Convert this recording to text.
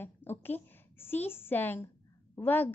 Okay, she sang, वह।